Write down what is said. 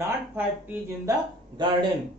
Not five trees in the garden.